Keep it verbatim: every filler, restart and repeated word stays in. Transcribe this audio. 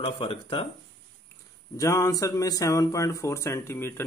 फर्क था। जहां आंसर में seven point four centimetre.